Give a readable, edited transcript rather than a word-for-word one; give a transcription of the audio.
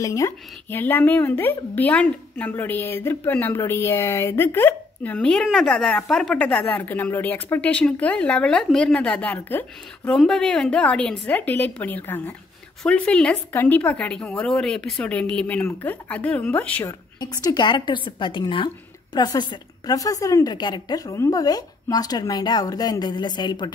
இல்லைங்க, எல்லாமே வந்து பியாண்ட் நம்மளுடைய எதிர்ப்பு, நம்மளுடைய இதுக்கு மீறினதாக தான், அப்பாற்பட்டதாக தான் இருக்குது. நம்மளுடைய எக்ஸ்பெக்டேஷனுக்கு லெவலில் மீறினதாக தான் இருக்குது. ரொம்பவே வந்து ஆடியன்ஸை டிலைட் பண்ணியிருக்காங்க. ஃபுல்ஃபில்னஸ் கண்டிப்பாக கிடைக்கும் ஒரு ஒரு எபிசோடு எண்ட்லேயுமே நமக்கு, அது ரொம்ப sure. Next characters பார்த்தீங்கன்னா ப்ரொஃபஸர்ன்ற கேரக்டர் ரொம்பவே மாஸ்டர் மைண்டாக அவர் தான் இந்த இதில் செயல்பட்டு.